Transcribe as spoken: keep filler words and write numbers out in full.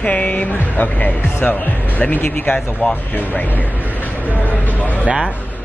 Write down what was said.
Came. Okay, so let me give you guys a walkthrough right here. That